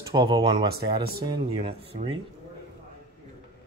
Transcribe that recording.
1201 West Addison, Unit 3.